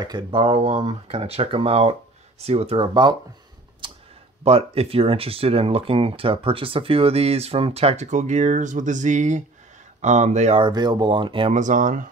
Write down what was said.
I could borrow them, kind of check them out, see what they're about. But if you're interested in looking to purchase a few of these from Tactical Gearz with a Z, they are available on Amazon.